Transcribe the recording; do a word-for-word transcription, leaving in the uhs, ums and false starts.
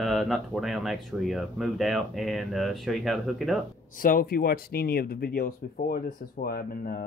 Uh, not tore down, actually uh, moved out, and uh, show you how to hook it up. So if you watched any of the videos before, this is what I've been uh,